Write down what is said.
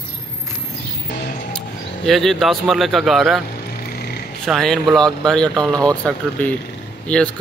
ये जी 10 मरले का घर है, Shaheen block, Bahria town, Lahore, sector B। ये इसका।